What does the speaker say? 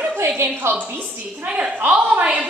Gonna play a game called Beastie. Can I get all my